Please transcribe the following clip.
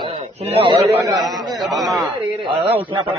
சும்மா. ஆமா. அதான்.